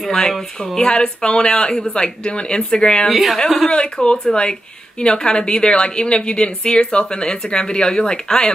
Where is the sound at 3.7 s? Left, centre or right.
Left.